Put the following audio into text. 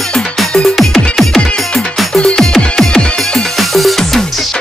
(no speech)